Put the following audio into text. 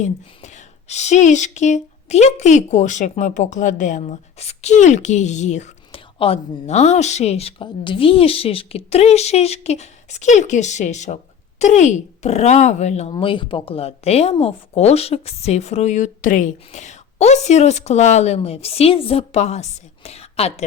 Шишки. В який кошик ми покладемо? Скільки їх? Одна шишка, дві шишки, три шишки. Скільки шишок? Три. Правильно, ми їх покладемо в кошик з цифрою 3. Ось і розклали ми всі запаси. А